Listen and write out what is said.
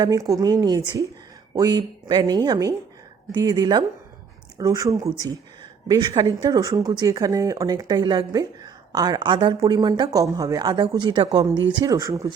আমি কমিয়ে নিয়েছি। ওই প্যানেই আমি দিয়ে দিলাম রসুন কুচি। বেশ খানিকটা রসুন কুচি এখানে অনেকটাই লাগবে, আর আদার পরিমাণটা কম হবে। আদা কুচিটা কম দিয়েছি, রসুন কুচি।